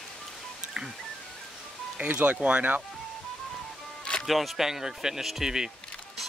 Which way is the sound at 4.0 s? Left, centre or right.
Left.